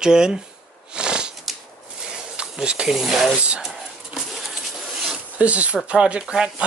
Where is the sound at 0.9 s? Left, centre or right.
Centre.